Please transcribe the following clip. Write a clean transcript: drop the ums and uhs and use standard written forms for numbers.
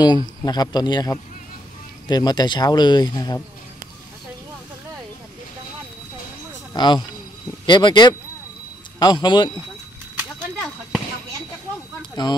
งนะครับ ตอนนี้นะครับ เดินมาแต่เช้าเลยนะครับ เอาเก็บมาเก็บ เอาขมือ เดี๋ยวกันเด้อ เขาจะเอาแหวนจักวงก่อน อ๋อ